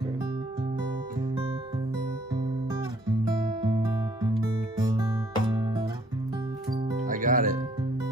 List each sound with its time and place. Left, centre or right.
3.6 s music: centre
4.8 s guitar: centre
7.1 s music: right